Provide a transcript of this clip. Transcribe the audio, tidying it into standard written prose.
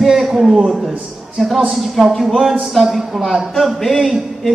Conlutas, central sindical que o Andes está vinculado também.